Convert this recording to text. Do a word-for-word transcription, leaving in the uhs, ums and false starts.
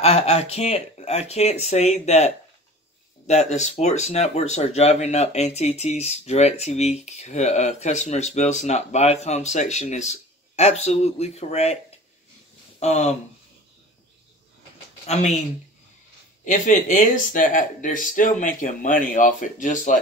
I, I can't I can't say that that the sports networks are driving up N T T's DirecTV uh, customers' bills, not Viacom section is absolutely correct. Um, I mean, if it is, they're, they're still making money off it, just like